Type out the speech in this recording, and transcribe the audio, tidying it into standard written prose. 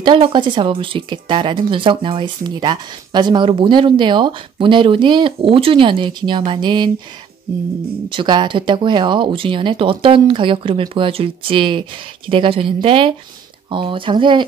달러까지 잡아볼 수 있겠다라는 분석 나와 있습니다. 마지막으로 모네로인데요. 모네로는 5주년을 기념하는 주가 됐다고 해요. 5주년에 또 어떤 가격 흐름을 보여줄지 기대가 되는데 장세.